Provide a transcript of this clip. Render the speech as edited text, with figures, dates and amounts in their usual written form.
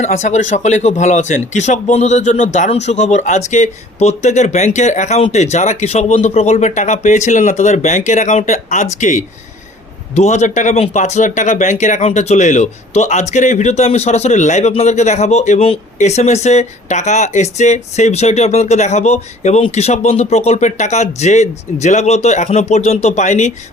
আশা করি সকলেই খুব ভালো আছেন। কৃষক বন্ধুদের জন্য দারুণ সুখবর, আজকে প্রত্যেকের ব্যাংকের অ্যাকাউন্টে যারা কৃষক বন্ধু প্রকল্পের টাকা পেয়েছিলেন না, তাদের ব্যাংকের অ্যাকাউন্টে আজকেই 2000 টাকা এবং 5000 টাকা ব্যাংকের অ্যাকাউন্টে চলে এলো। তো আজকের এই ভিডিওতে আমি সরাসরি লাইভ আপনাদেরকে দেখাবো এবং এসএমএসে টাকা এসছে সেই বিষয়টি আপনাদেরকে দেখাবো এবং কৃষক বন্ধু প্রকল্পের টাকা যে জেলাগুলোতে এখনও পর্যন্ত পায়নি।